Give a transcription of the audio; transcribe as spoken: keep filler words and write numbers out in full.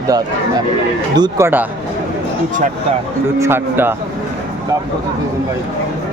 দাঁত। দুধ কটা? দুধ সাতটা। দুধ ষাটটা। দাম কত দিয়েছেন ভাই?